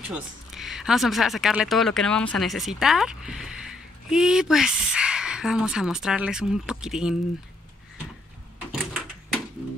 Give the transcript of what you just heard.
Vamos a empezar a sacarle todo lo que no vamos a necesitar. Y pues vamos a mostrarles un poquitín.